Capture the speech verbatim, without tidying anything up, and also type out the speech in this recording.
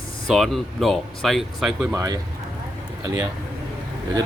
ซ้อนดอกไส้ไส้กล้วยไม้ อันเนี้ย เดี๋ยวจะ